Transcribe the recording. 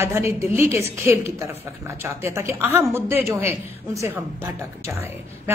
राजधानी दिल्ली के इस खेल की तरफ रखना चाहते हैं, ताकि अहम मुद्दे जो हैं उनसे हम भटक जाएं। मैं।